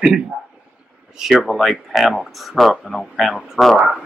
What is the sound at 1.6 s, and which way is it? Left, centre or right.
Speech, centre.